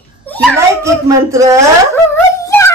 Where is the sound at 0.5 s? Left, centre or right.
Centre.